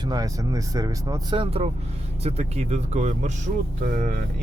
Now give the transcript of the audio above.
Починається не з сервісного центру. Це такий додатковий маршрут.